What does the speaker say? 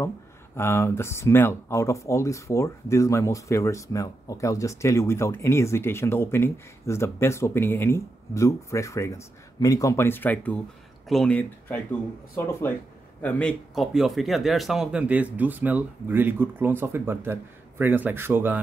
The smell out of all these four, this is my most favorite smell. Okay, I'll just tell you without any hesitation, the opening is the best opening in any blue fresh fragrance. Many companies try to clone it, try to sort of like make copy of it. Yeah, there are some of them, they do smell really good clones of it, but that fragrance like Shogun,